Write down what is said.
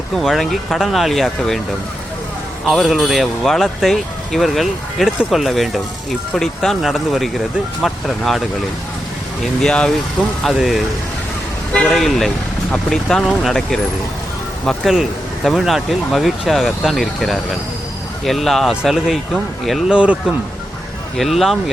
வழங்கி கடனாளியாக்க வேண்டும். அவர்களுடைய வளத்தை இவர்கள் எடுத்துக்கொள்ள வேண்டும். இப்படித்தான் நடந்து வருகிறது மற்ற நாடுகளில். இந்தியாவிற்கும் அது குறையில்லை, அப்படித்தான் நடக்கிறது. மக்கள் தமிழ்நாட்டில் மகிழ்ச்சியாகத்தான் இருக்கிறார்கள். எல்லா சலுகைக்கும் எல்லோருக்கும் எல்லாம்.